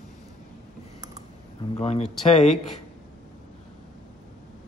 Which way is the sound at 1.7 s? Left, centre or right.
Centre.